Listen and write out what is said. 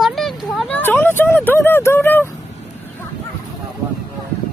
চলো চলো, দৌড়াও দৌড়াও।